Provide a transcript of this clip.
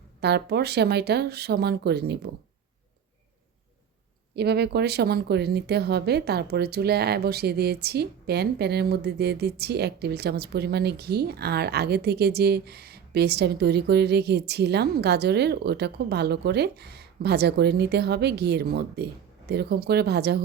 তারপর সেমাইটা সমান করে নিব। এভাবে করে সমান করে নিতে হবে। তারপরে চুলায় বসিয়ে দিয়েছি প্যান। প্যানের মধ্যে দিয়ে দিচ্ছি 1 টেবিল চামচ পরিমাণে ঘি। আর আগে থেকে যে পেস্ট আমি তৈরি করে রেখেছিলাম গাজরের, ওটা খুব ভালো করে ভাজা করে নিতে হবে ঘিয়ের মধ্যে। তো এরকম করে ভাজা।